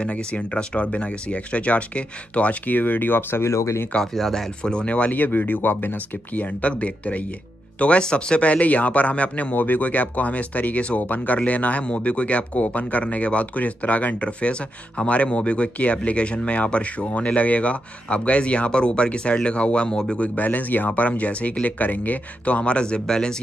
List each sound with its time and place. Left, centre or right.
0.0 s speech: left
4.0 s speech: centre
4.8 s speech: left
5.2 s speech: left
6.6 s speech: left
8.5 s speech: left
9.5 s speech: left
11.0 s speech: left
20.2 s speech: left; by 23.3 s centre